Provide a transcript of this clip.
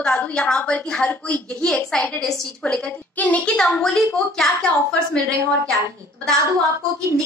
बता दूं यहाँ पर कि हर कोई यही एक्साइटेड है इस चीज को लेकर कि निकी तंबोली को क्या क्या ऑफर्स मिल रहे हैं और क्या नहीं। तो बता दूं आपको कि